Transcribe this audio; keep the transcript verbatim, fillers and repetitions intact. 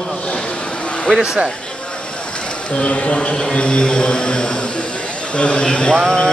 Wait a sec. But unfortunately, neither one of them does anything. Wow.